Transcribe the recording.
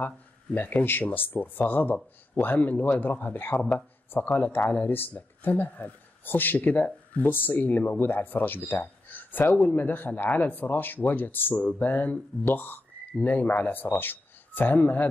ما كانش مستور، فغضب وهم ان هو يضربها بالحربة، فقالت على رسلك، تمهل، خش كده بص إيه اللي موجود على الفراش بتاعك. فأول ما دخل على الفراش وجد ثعبان ضخم نايم على فراشه، فهم هذا.